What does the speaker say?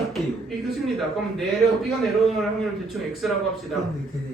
이게 끝입니다. 그럼 B가 내려올 확률을 대충 X라고 합시다.